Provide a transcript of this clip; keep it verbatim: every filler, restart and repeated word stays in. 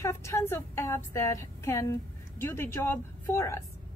Have tons of apps that can do the job for us.